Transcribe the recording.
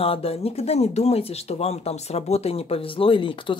Надо. Никогда не думайте, что вам там с работой не повезло или кто-то.